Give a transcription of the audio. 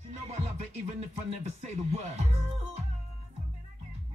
You know I love it even if I never say the word.